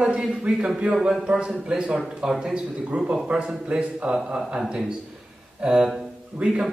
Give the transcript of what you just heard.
We compare one person, place or things with a group of person, place and things. We